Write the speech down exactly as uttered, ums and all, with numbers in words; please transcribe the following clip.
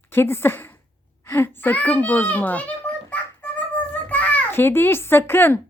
Kedi sa- sakın bozma. Kedi mutfakları bozuk al. Kedi iş sakın.